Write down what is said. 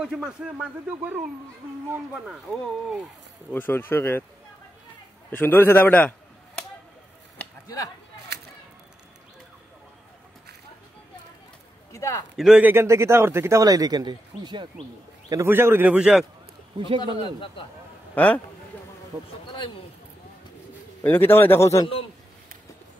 ওই যে মাছে মাঝে দিয়ে রোল রোল বানা। ও ও। ও সরষে ক্ষেত। সুন্দর হয়েছে দা বেটা। ইনো এখান থেকে কিতা করতে, কিতা ফলাইলি এখান থেকে? পুঁইশাক মনে। কেন পুঁইশাক করে দিলে, পুঁইশাক? পুঁইশাক বানাই। হ্যাঁ, ইনো কিতা ফলাই দেখো।